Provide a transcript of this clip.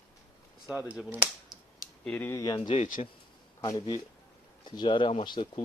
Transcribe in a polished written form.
Sadece bunun eriği yeneceği için hani bir ticari amaçla.